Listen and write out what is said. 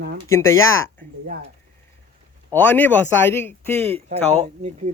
กินแต่หญ้า กินแต่หญ้า อ๋ออันนี้บ่อทรายที่เขา ใช่ใช่นี่คือ